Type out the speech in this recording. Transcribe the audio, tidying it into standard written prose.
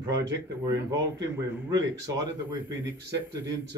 Project that we're involved in. We're really excited that we've been accepted into